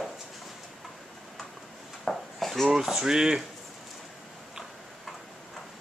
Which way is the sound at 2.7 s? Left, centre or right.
Centre.